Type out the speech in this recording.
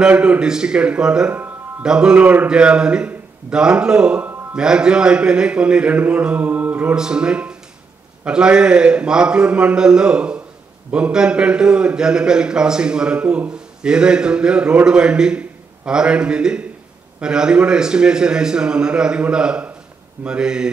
To district headquarter double road చేయాలని, దాంట్లో maximum అయిపోయినాయి, కొన్ని 2-3 రోడ్స్ ఉన్నాయి. అట్లాగే మాక్లూరు మండల్లో బొంకన్పల్లి టు జన్నపల్లి క్రాసింగ్ వరకు ఏదైతుందో రోడ్ వైండింగ్ R&Bది, మరి అది కూడా ఎస్టిమేషన్ వేసినామన్నారు. అది కూడా మరి.